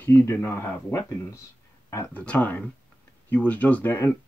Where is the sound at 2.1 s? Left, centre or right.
Centre.